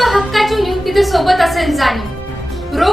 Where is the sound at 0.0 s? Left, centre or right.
Centre.